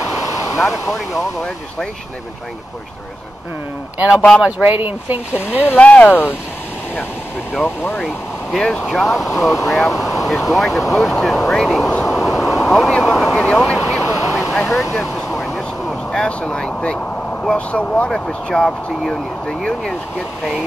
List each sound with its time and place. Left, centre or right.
0.2 s a sound: left
0.6 s speech: centre
4.4 s speech: centre
4.6 s speech: right
5.7 s speech: centre
8.0 s speech: centre
12.1 s vehicle: centre
13.4 s speech: centre
13.7 s a sound: centre
14.0 s vehicle: left
14.5 s speech: centre
15.0 s vehicle: centre
16.1 s speech: centre